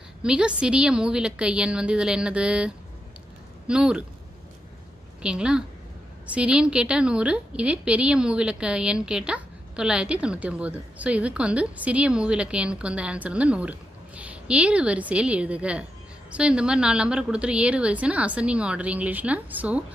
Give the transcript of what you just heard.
மிக சிறிய மூவிலக்க எண் வந்து இதில் என்னது? 100. ஓகேங்களா? சிறியன்னு கேட்டால் 100, இதே பெரிய மூவிலக்க எண் கேட்டால் 999. ஸோ இதுக்கு வந்து சிறிய மூவிலக்க எண்ணுக்கு வந்து ஆன்சர் வந்து 100. ஏறு வரிசையில் எழுதுக. ஸோ இந்த மாதிரி 4 நம்பரை கொடுத்துரு. ஏறு வரிசைன்னா அசெண்டிங் ஆர்டர் இங்கிலீஷில். ஸோ